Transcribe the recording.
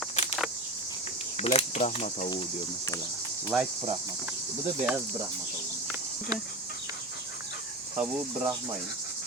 Black Brahma tavuğu diyor mesela. Light Brahma tavuğu. Bu da beyaz Brahma tavuğu. Tavuğu bırakmayın.